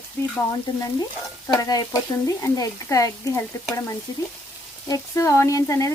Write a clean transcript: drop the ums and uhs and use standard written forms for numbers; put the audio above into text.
Recipe బాగుంటుందండి, త్వరగా అయిపోతుంది. అండ్ ఎగ్ హెల్త్కి కూడా మంచిది. ఎగ్స్ ఆనియన్స్ అనేది.